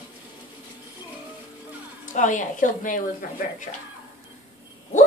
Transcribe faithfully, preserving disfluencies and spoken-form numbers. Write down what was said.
Oh yeah, I killed Mei with my bear trap.